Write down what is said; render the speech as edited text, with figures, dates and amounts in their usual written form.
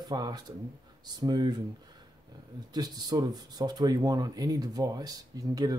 Fast and smooth and just the sort of software you want on any device. You can get it